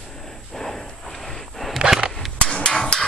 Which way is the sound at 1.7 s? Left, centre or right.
Centre.